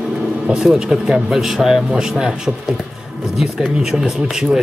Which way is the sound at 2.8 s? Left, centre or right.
Centre.